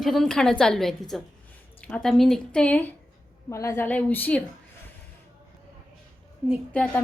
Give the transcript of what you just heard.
फिरून खाणं चालू आहे तिचं. आता मी निघते, मला झालं आहे उशीर, निघते आता.